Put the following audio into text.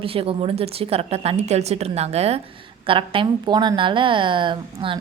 அபிஷேகம் முடிஞ்சிருச்சு. கரெக்டாக தண்ணி தெளிச்சிட்டு இருந்தாங்க. கரெக்ட் டைம் போனதுனால.